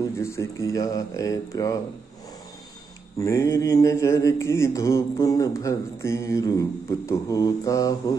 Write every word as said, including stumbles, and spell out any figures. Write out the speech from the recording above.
तुझसे किया है प्यार। मेरी नज़र की धूप न भरती, रूप तो होता हो।